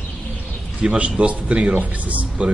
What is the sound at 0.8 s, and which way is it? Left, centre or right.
Speech, right.